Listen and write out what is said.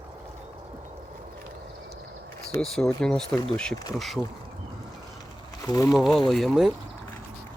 Це сьогодні у нас так дощик пройшов. Повимивало ями.